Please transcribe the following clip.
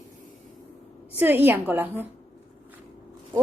ซื้ออีหยังก่อนล่ะฮะ